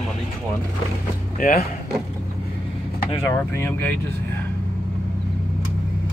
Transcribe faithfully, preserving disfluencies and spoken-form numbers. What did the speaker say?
On each one. Yeah. There's our R P M gauges. Yeah.